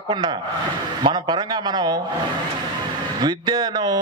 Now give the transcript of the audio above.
కాకుండా మన పరంగా మనం విద్యను.